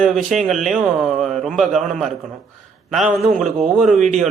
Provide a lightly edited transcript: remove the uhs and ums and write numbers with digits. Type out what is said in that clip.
விஷயங்கள்லையும் ரொம்ப கவனமாக இருக்கணும். நான் வந்து உங்களுக்கு ஒவ்வொரு வீடியோ.